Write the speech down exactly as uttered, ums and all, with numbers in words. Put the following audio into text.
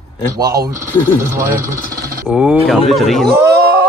Wow, das war ja gut. Oh. Gardé.